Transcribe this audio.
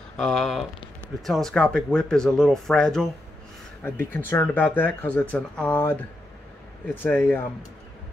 The telescopic whip is a little fragile. I'd be concerned about that because it's an odd, it's a